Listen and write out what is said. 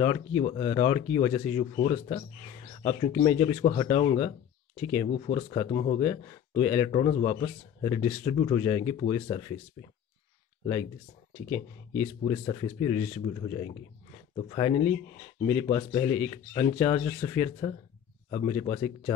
Rod की वजह से जो फोर्स था, अब चूंकि मैं जब इसको हटाऊंगा, ठीक है, वो फोर्स ख़त्म हो गया, तो ये इलेक्ट्रॉन्स वापस रिडिस्ट्रीब्यूट हो जाएंगे पूरे सरफेस पे, लाइक this, ठीक है, ये इस पूरे सरफेस पे रिडिस्ट्रीब्यूट हो जाएंगे। तो फाइनली मेरे पास पहले एक अनचार्ज स्फीयर था, अब मेरे पास एक।